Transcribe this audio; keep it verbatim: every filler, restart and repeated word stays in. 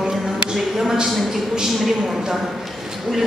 Уже ямочным текущим ремонтом.